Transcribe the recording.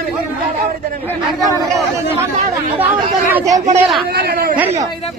செயல்படலாம் தெரியும்.